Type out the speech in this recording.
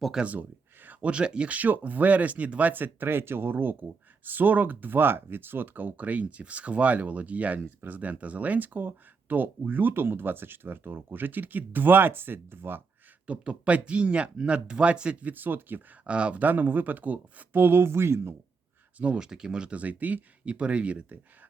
Показові. Отже, якщо в вересні 23-го року 42% українців схвалювало діяльність президента Зеленського, то у лютому 24-го року вже тільки 22%. Тобто падіння на 20%, а в даному випадку в половину. Знову ж таки, можете зайти і перевірити.